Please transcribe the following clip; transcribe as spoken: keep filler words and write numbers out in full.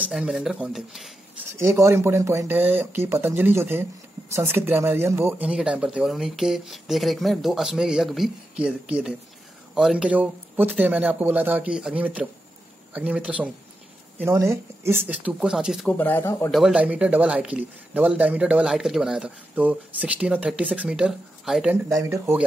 And Menander कौन थे। एक और इंपॉर्टेंट पॉइंट है कि पतंजलि जो थे संस्कृत ग्रामेरियन, वो इन्हीं के टाइम पर थे और उन्हीं के देखरेख में दो अश्वमेध यज्ञ भी किए किए थे। और इनके जो पुत्र थे, मैंने आपको बोला था कि अग्निमित्र अग्निमित्र शुंग, इन्होंने इस स्तूप को, सांची स्तूप को बनाया था और double diameter double height के लिए, double diameter double height करके बनाया था। तो सिक्सटीन और thirty six metre height and diameter हो गया।